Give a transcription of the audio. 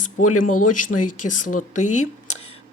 З полімолочної кислоти.